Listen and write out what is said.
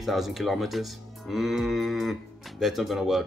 Thousand kilometers. That's not gonna work.